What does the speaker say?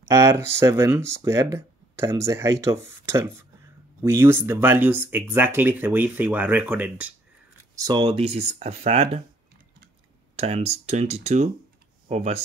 R7 squared times the height of 12. We use the values exactly the way they were recorded. So this is a third times 22 over